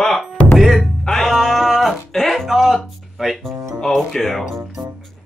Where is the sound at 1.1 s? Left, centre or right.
Centre.